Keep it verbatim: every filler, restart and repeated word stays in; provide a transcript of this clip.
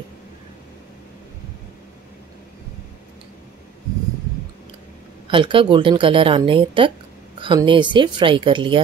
हल्का golden colour आने तक हमने इसे फ्राई कर लिया।